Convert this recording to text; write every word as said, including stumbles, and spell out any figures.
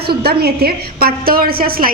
सुद्धा मी येथे पातळशा स्लाइस.